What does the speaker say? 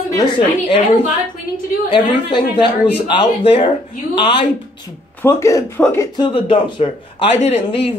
Listen, I have a lot of cleaning to do. Everything that was out there, I took it to the dumpster. I didn't leave.